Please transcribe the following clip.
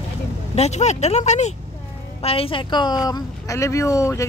Dah cepat dalam ni. Bye, Assalamualaikum. I love you. Jaga.